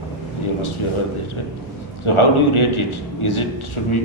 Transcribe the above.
You must be aware of that, right? So how do you rate it? Is it should be